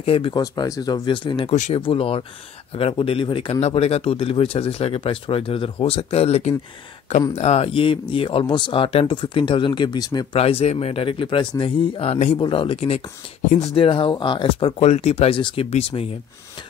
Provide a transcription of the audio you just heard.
Because price is obviously negotiable और अगर आपको डिलीवरी करना पड़ेगा तो डिलीवरी चार्जेस लगे प्राइस थोड़ा इधर उधर हो सकता है, लेकिन कम ये ऑलमोस्ट 10,000 to 15,000 के बीच में प्राइस है। मैं डायरेक्टली प्राइस नहीं बोल रहा हूँ, लेकिन एक हिंट्स दे रहा हूँ, as per quality prices के बीच में ही है।